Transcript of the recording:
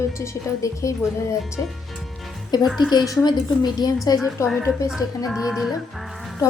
হচ্ছে সেটাও দেখেই বোঝা যাচ্ছে। এবার ঠিক এই সময় দুটো মিডিয়াম সাইজের টমেটো পেস্ট এখানে দিয়ে দিলাম।